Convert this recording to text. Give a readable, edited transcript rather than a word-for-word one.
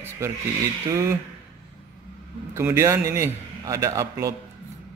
Seperti itu. Kemudian ini ada upload.